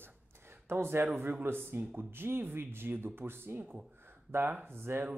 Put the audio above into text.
Então, 0,5 dividido por 5 dá 0,